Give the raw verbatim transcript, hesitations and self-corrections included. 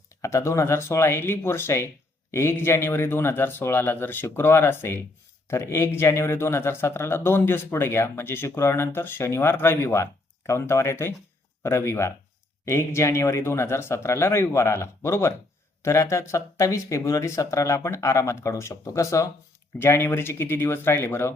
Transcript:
आता दोन हजार सोळा हे लीप वर्ष आहे. एक जानेवारी दोन हजार सोळाला जर शुक्रवार असेल तर एक जानेवारी दोन हजार सतराला दोन दिवस पुढे घ्या, म्हणजे शुक्रवार नंतर शनिवार, रविवार. कोणता वार येतोय? रविवार. एक जानेवारी दोन हजार सतराला रविवार आला, बरोबर. तर आता सत्तावीस फेब्रुवारी सतराला आपण आरामात काढू शकतो. कसं? जानेवारीचे किती दिवस राहिले बरं?